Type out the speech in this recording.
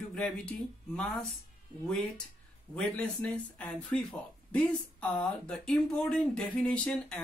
Gravity, mass, weight, weightlessness and free fall. These are the important definition.